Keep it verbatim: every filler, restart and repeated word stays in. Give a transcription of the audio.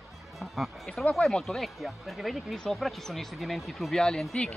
Ah. E questa roba qua è molto vecchia, perché vedi che lì sopra ci sono i sedimenti fluviali antichi.